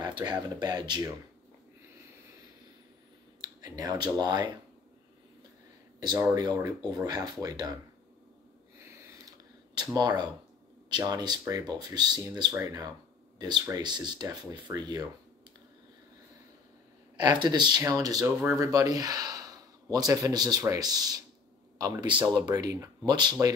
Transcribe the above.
After having a bad June. And now July is already over halfway done. Tomorrow, Johnny Sprable, if you're seeing this right now, this race is definitely for you. After this challenge is over, everybody, once I finish this race, I'm going to be celebrating much later.